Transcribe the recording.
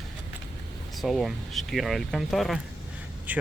Салон шкіра Алькантара.